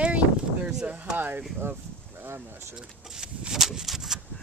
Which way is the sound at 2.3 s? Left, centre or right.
Right.